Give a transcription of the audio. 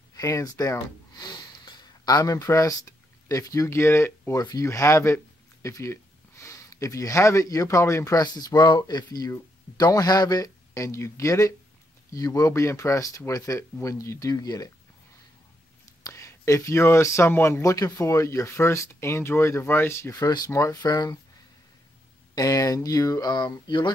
Hands down. I'm impressed. If you get it, or if you have it, if you have it, you're probably impressed as well. If you don't have it and you get it, you will be impressed with it when you do get it. If you're someone looking for your first Android device, your first smartphone, and you're looking